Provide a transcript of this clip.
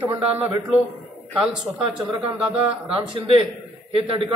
मंडळांना भेटलो. काल स्वतः चंद्रकांत दादा, राम शिंदे हे त्या ठिकाणी.